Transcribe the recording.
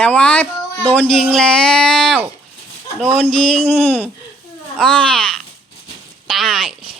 แต่ว่าโดนยิงแล้ว โดนยิง ตาย